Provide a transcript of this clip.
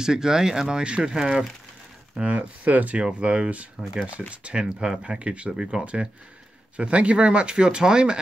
6A, and I should have 30 of those. I guess it's 10 per package that we've got here. So thank you very much for your time.